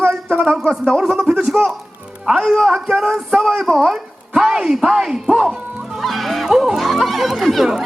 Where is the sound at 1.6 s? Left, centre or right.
Right.